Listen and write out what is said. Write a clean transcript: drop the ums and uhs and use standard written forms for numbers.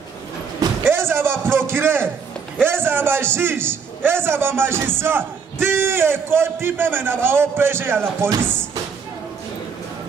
Ezala baprocureur, ezala bajuge, ezala bamagistrat, ti ekoti même na ba OPG ya la police.